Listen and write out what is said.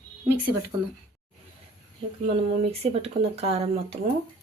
Mixie పట్టుకుందాం. ఇక మనము మిక్సీ పట్టుకున్న కారం మొత్తము.